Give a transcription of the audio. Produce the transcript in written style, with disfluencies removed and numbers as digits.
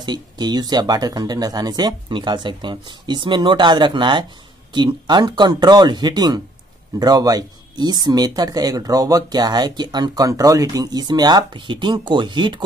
के यूज से आप वाटर कंटेंट आसानी से निकाल सकते हैं। इसमें नोट याद रखना है कि uncontrol heating drawback, इस मेथड का एक ड्रॉबैक क्या है कि अनकंट्रोल हीटिंग, इसमें आप हीट को।